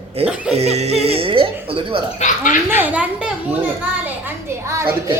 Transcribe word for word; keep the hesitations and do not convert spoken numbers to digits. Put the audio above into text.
ഏ ഏ ഒന്നുകൂടി പറ. ഒന്ന്, രണ്ട്, മൂന്ന്, നാല്, അഞ്ച്, ആറ്. പതുക്കെ.